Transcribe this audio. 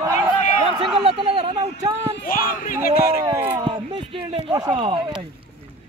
One single له تللی، run out chance. Miss fielding وشو.